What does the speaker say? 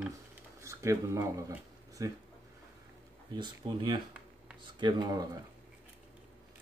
Scrape them out like that. See? Use spoon here. Scrape them out like that.